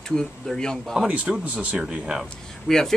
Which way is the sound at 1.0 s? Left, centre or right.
Right.